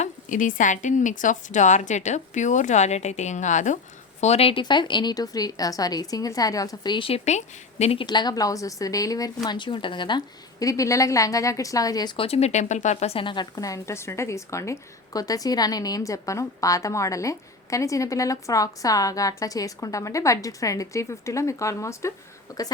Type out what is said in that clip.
ఇది satin mix of georgette, pure georgette అయితే ఏం కాదు. 485, any two free, sorry, single saree also free shipping. దీనికి ఇట్లాగా బ్లౌజ్ వస్తుంది. డైలీ వేర్కి మంచిగా ఉంటుంది కదా. ఇది పిల్లలకి లంగా జాకెట్స్ లాగా చేసుకోవచ్చు. మీరు టెంపుల్ పర్పస్ అయినా కట్టుకునే ఇంట్రెస్ట్ ఉంటే తీసుకోండి. కొత్త చీర నేను ఏం చెప్పను, పాత మోడలే. కానీ చిన్నపిల్లలకు ఫ్రాక్స్ లాగా అట్లా చేసుకుంటామంటే బడ్జెట్ ఫ్రెండ్లీ. 350లో మీకు ఆల్మోస్ట్ ఒక.